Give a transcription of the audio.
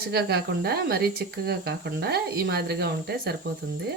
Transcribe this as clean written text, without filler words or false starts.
కాకుండా మరీ చిక్కగా కాకుండా ఈ మాదిరిగా ఉంటే సరిపోతుంది.